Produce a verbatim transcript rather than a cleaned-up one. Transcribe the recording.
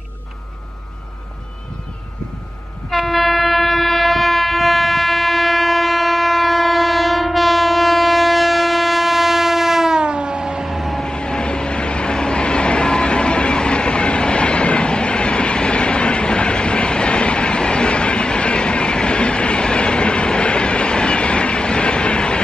(no speech)